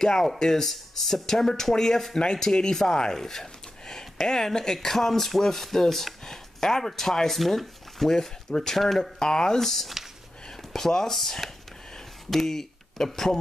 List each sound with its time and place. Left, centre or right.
0.0 s speech: centre
8.7 s speech: centre
9.3 s speech: centre